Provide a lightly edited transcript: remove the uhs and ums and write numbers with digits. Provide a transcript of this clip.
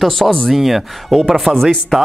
Sozinha, ou para fazer estátua.